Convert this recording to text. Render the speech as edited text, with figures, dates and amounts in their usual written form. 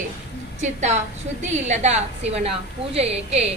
ಚಿತ್ತ ಶುದ್ಧಿ ಇಲ್ಲದ ಶಿವನ ಪೂಜೆ ಏಕೆ?